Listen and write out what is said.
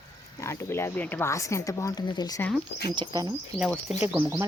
నాటు గులాబీ అంటే వాసన ఎంత బాగుంటుందో తెలుసా? నేను చెక్కాను ఇలా వస్తుంటే గుమగుమ.